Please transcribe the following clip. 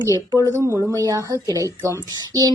எப்பொழுதும் முழுமையாக கிடைக்கும். என்.